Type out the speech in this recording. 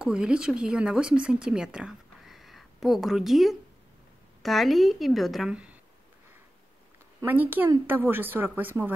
Увеличив ее на 8 сантиметров по груди, талии и бедрам. Манекен того же 48